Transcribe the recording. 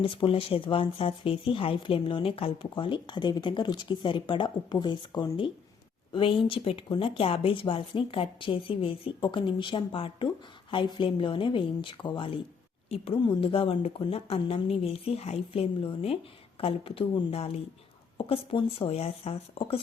2 స్పూన్ల schezwan sauce వేసి high ఫ్లేమ్లోనే కలుపుకోవాలి. అదేవిధంగా రుచికి సరిపడా ఉప్పు వేసుకోండి. వేయించి పెట్టుకున్న క్యాబేజ్ బాల్స్ని కట్ చేసి వేసి ఒక నిమిషం పాటు హై ఫ్లేమ్లోనే వేయించుకోవాలి. ఇప్పుడు ముందుగా వండుకున్న అన్నంని వేసి హై ఫ్లేమ్లోనే కలుపుతూ ఉండాలి. ఒక spoon soya sauce, ఒక